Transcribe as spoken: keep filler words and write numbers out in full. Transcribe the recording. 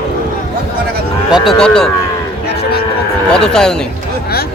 কত কত কত চাই উনি?